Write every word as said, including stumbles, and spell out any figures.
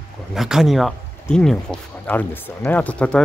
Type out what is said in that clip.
中庭、インネンホフがあるんですよね。あと、例